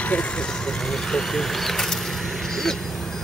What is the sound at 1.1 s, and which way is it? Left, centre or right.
Speech, centre.